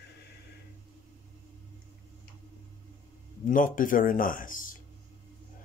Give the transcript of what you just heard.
Not be very nice.